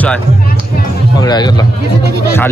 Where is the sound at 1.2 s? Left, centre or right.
Centre.